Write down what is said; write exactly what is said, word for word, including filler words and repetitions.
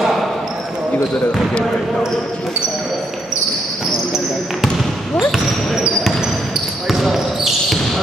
一个队的后边开始。 What?